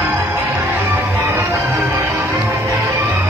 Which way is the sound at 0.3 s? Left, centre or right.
Right.